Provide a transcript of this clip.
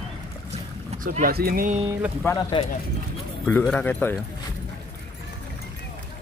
Sebelah sini lebih panas kayaknya. Beluk ora ketok ya.